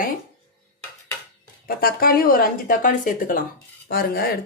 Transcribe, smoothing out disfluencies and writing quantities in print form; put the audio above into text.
இப்போ தக்காளி ஒரு 5 தக்காளி சேர்த்துக்கலாம். பாருங்கள், எடுத்து.